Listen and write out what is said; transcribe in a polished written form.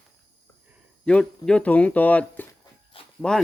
อยู่ถุงตัวบ่ทัน